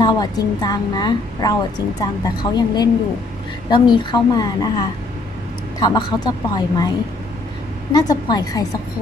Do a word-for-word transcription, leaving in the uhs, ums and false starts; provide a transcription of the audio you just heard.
เราอะจริงจังนะ เราอะจริงจังแต่เขายังเล่นอยู่ แล้วมีเข้ามานะคะ ถามว่าเขาจะปล่อยไหม น่าจะปล่อยใครสักคน